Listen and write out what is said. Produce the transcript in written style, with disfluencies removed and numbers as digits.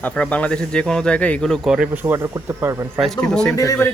আপনারা বাংলাদেশের যে কোনো জায়গায় এগুলো ঘরে বসে অর্ডার করতে পারবেন। প্রাইস কিন্তু সেম থাকবে।